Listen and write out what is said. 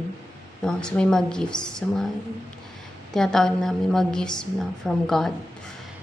No? So, may mga gifts. So, mga tinatawag na may mga gifts na from God.